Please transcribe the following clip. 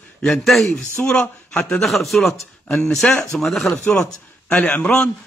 ينتهي في السورة حتى دخل في سورة النساء ثم دخل في سورة آل عمران.